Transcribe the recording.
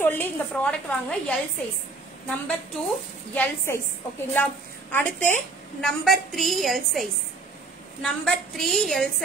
சொல்லி இந்த ப்ராடக்ட் வாங்க. L size, number 2 L size, ஓகேங்களா? அடுத்து number 3 L size, number 3 L.